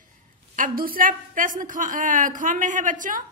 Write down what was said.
अब दूसरा प्रश्न ख में है बच्चों।